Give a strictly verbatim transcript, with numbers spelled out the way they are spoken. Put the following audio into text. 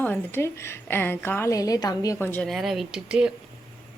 வந்துட்டு காலையிலே தம்பியை கொஞ்சம் நேரம் விட்டுட்டு.